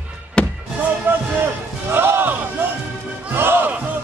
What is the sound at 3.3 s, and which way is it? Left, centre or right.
Music, right.